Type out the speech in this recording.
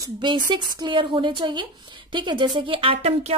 Basics clear होने चाहिए, ठीक है, जैसे कि एटम क्या।